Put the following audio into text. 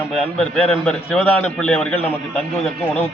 நம்ம அன்பர் பேரன்பர் சிவதாணு பிள்ளை அவர்கள் நமக்கு தங்குவதற்கும் உணவு.